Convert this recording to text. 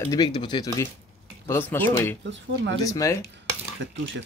دي baked potato، دي بطاطس مشوية. بطاطس فرن عادية. ودي اسمها إيه؟ فتوشه.